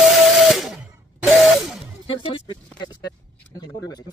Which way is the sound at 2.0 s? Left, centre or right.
Left.